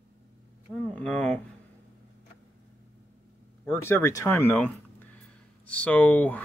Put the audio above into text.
I don't know. Works every time though. So.